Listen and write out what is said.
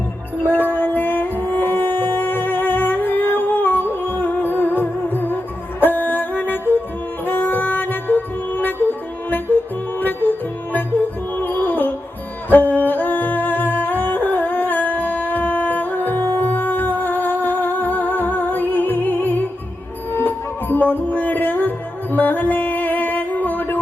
มาแล้ว เออนะกุกนะกุกนะกุกนะกุกนะกุกนะกุก เออ มนต์รักมาแล้วด